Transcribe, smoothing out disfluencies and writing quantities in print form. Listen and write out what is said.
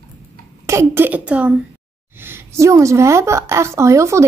Kijk dit dan. Jongens, we hebben echt al heel veel